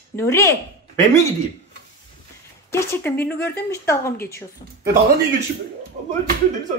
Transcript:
Nuri! Ben mi gideyim? Gerçekten birini gördün mü hiç dalga mı geçiyorsun? Ya dalga niye geçiyor ya? Allah aşkına Deniz.